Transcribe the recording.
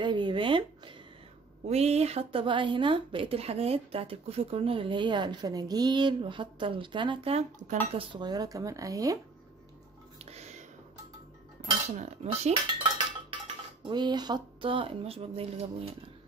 بيبان. وحاطه بقى هنا بقية الحاجات بتاعت ال coffee corner اللي هي الفناجيل، وحاطه الكنكه والكنكه الصغيرة كمان اهي عشان ماشي. وحاطه المشبك ده اللي جابه هنا.